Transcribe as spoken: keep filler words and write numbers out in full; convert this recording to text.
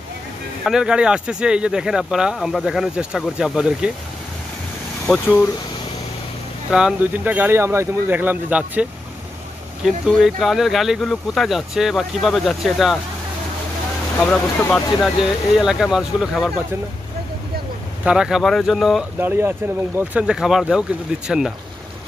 ত্রাণের গাড়ি আসতেছে, এই যে দেখেন আপনারা, আমরা দেখানোর চেষ্টা করছি আপনাদেরকে। প্রচুর ত্রাণ, দুই তিনটা গাড়ি আমরা ইতিমধ্যে দেখলাম যে যাচ্ছে, কিন্তু এই ত্রাণের গাড়িগুলো কোথায় যাচ্ছে বা কিভাবে যাচ্ছে এটা আমরা বুঝতে পারছি না। যে এই এলাকার মানুষগুলো খাবার পাচ্ছেন না, তারা খাবারের জন্য দাঁড়িয়ে আছেন এবং বলছেন যে খাবার দেও, কিন্তু দিচ্ছেন না।